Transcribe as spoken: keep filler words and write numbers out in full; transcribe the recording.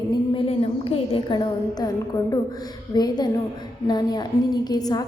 ನಿನ್ನ ಮೇಲೆ ನಂಬಿಕೆ ಇದೆ ಕಣೋ ಅಂತ ಅಂದ್ಕೊಂಡು ವೇದನು ನಾನು ಯಾ ನಿನಗೆ ಸಾಕು.